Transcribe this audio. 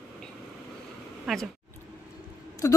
आ जाओ। तो।